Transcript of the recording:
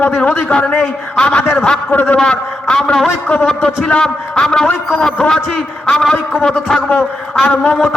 মোদীর অধিকার নেই আমাদের ভাগ করে দেওয়ার। আমরা ঐক্যবদ্ধ ছিলাম, আমরা ঐক্যবদ্ধ আছি, আমরা ঐক্যবদ্ধ থাকবো। আর মমতা।